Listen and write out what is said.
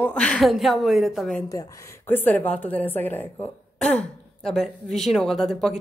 Andiamo direttamente a questo reparto Teresa Greco. Vabbè, vicino, guardate un po' chi.